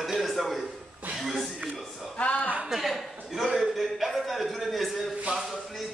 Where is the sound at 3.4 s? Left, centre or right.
Centre.